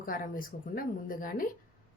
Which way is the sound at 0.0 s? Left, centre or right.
Left.